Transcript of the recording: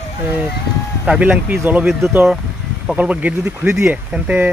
কাৰ্বি লাংপি জলবিদ্যুতৰ প্ৰকল্পৰ গেট যদি খুলি দিয়ে, তেন্তে।